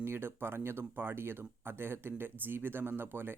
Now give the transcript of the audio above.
പിന്നീട് പറഞ്ഞതും പാടിയതും അദ്ദേഹത്തിന്റെ ജീവിതമെന്ന പോലെ.